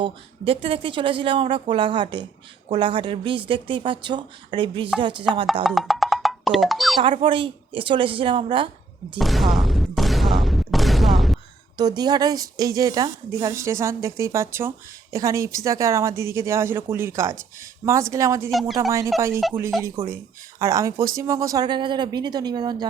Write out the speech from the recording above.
দেখতে দেখতেই চলে এসেছিলাম আমরা কোলাঘাটে। কোলাঘাটের ব্রিজ দেখতেই পাচ্ছ, আর এই ব্রিজটা হচ্ছে যে আমার দাদুর। তো তারপরেই চলে এসেছিলাম আমরা দীঘা, দীঘা, দীঘা। তো দীঘাটাই এই যে এটা দীঘার স্টেশন দেখতেই পাচ্ছ। এখানে ইপসিতাকে আর আমার দিদিকে দেওয়া হয়েছিল কুলির কাজ। মাস গেলে আমার দিদি মোটা মাইনে পায় এই কুলিগিরি করে। আর আমি পশ্চিমবঙ্গ সরকারের কাছে একটা বিনীত নিবেদন।